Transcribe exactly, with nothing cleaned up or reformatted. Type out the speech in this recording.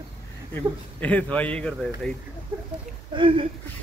ये सफाई ये करता है सही।